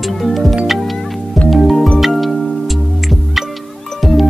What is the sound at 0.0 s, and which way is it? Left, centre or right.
Music, centre.